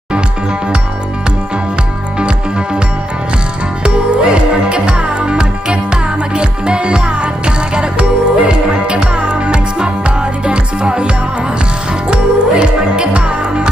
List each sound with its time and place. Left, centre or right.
2.1 s music: right
3.8 s music: right